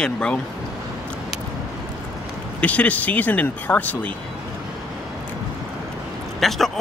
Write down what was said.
Bro. This shit is seasoned in parsley. That's the